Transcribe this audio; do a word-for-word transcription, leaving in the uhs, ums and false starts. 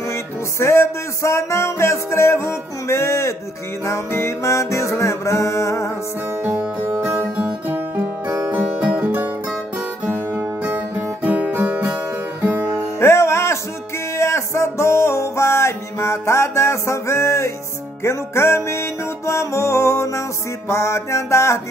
Muito cedo e só não descrevo com medo que não me mandes lembrança. Eu acho que essa dor vai me matar dessa vez, que no caminho do amor não se pode andar de